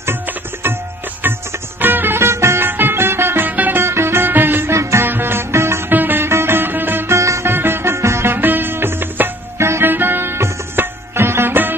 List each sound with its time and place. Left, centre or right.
1.2 s music: right
2.1 s music: right
3.4 s music: right
3.8 s music: right
5.9 s music: right
6.2 s music: right
7.1 s music: right
7.4 s music: right
8.4 s music: right